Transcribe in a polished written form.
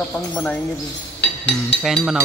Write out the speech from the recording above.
पंख बनाएंगे फिर। फैन बनाओ।